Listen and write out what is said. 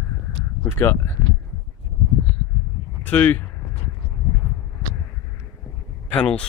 We've got two panels